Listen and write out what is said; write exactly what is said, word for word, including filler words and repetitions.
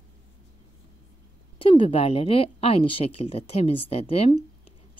Tüm biberleri aynı şekilde temizledim.